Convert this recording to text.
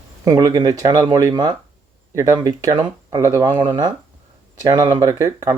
உங்களுக்கு இந்த சேனல் மூலிமா இடம் விற்கணும் அல்லது வாங்கணுன்னா சேனல் நம்பருக்கு.